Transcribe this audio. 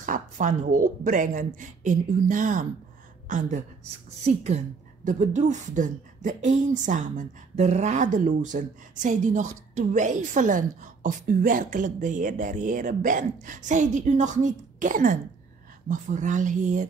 Van hoop brengen in uw naam aan de zieken, de bedroefden, de eenzamen, de radelozen, zij die nog twijfelen of u werkelijk de Heer der Heren bent, zij die u nog niet kennen. Maar vooral, Heer,